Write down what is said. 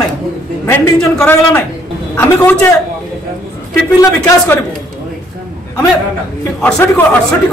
ନାହିଁ, vending zone କରାଗଲା ନାହିଁ। ଆମେ କହୁଛେ ପିପିଲିର ବିକାଶ କରିବୁ। ଆମେ 68।